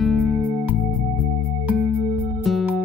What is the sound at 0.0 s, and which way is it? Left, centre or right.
Music, centre.